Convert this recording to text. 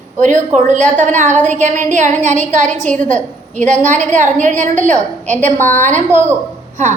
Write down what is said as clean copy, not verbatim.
ഒരു കൊള്ളില്ലാത്തവനാകാതിരിക്കാൻ വേണ്ടിയാണ് ഞാൻ ഈ കാര്യം ചെയ്തത്. ഇതെങ്ങാനും ഇവർ അറിഞ്ഞു കഴിഞ്ഞാലുണ്ടല്ലോ എന്റെ മാനം പോകും. ഹാ.